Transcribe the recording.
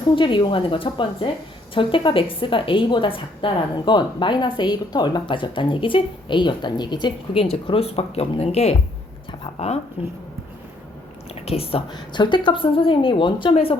성질을 이용하는 건 첫 번째, 절대값 x가 a보다 작다라는 건 마이너스 a부터 얼마까지였단 얘기지? a였단 얘기지? 그게 이제 그럴 수밖에 없는 게, 자, 봐봐. 이렇게 있어. 절대값은 선생님이 원점에서.